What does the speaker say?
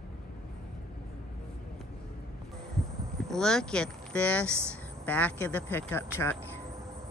Look at this back of the pickup truck.